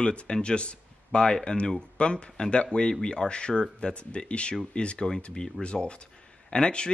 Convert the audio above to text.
And just buy a new pump, and that way we are sure that the issue is going to be resolved. And actually,